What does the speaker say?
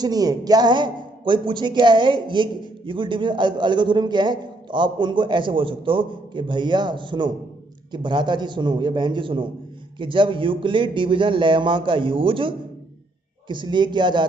नहीं है। क्या है, कोई पूछे क्या है ये Euclid division algorithm क्या है, तो आप उनको ऐसे बोल सकते हो कि भैया सुनो, कि भ्राता जी सुनो या बहन जी सुनो, कि जब Euclid division lemma का यूज किस लिए किया जाता।